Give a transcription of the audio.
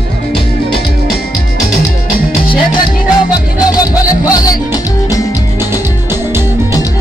Cheza kidogo kidogo, pole pole.